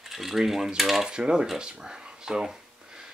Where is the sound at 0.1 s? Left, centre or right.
Centre.